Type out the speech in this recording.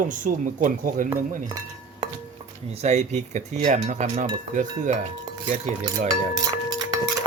ลงซูมก้นครกเห็นเบิ่งมื้อนี่ นี่ใส่พริกกระเทียมเนาะครับเนาะ บักเขือเครือ เขือเทศเรียบร้อยแล้ว